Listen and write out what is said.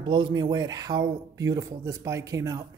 Blows me away at how beautiful this bike came out.